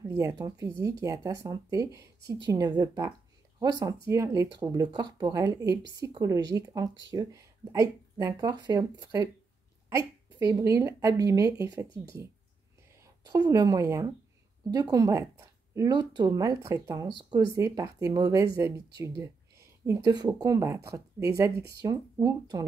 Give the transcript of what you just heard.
Liées à ton physique et à ta santé si tu ne veux pas ressentir les troubles corporels et psychologiques anxieux d'un corps fébrile, abîmé et fatigué. Trouve le moyen de combattre l'auto-maltraitance causée par tes mauvaises habitudes. Il te faut combattre les addictions ou ton